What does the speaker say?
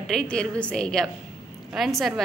தேர்வு செய்க. ஆன்சர்.